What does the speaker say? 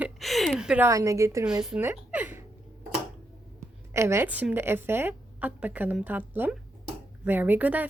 Püre haline getirmesini. Evet, şimdi Efe, at bakalım tatlım. Very good.